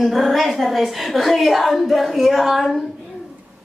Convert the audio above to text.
Res de res, rien de rien.